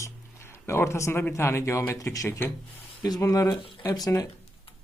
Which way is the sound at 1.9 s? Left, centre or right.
Left.